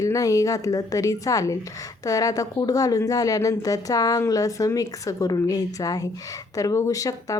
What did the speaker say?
नाही घातलं तरी चालेल. तर आता कूट घालून झाल्यानंतर चांगलं असं मिक्स करून घ्यायचं आहे. तर बघू शकता.